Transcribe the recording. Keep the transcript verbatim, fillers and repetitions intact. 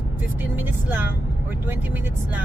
fifteen minutes lang or twenty minutes lang.